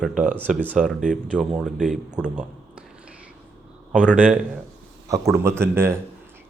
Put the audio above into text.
സെബി സാറിന്റെയും ജോമോളിന്റെയും കുടുംബം, അവരുടെ ആ കുടുംബത്തിന്റെ.